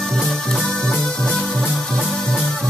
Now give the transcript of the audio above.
(no speech)